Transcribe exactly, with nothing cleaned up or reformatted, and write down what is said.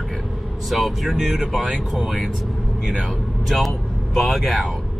So if you're new to buying coins, you know, don't bug out.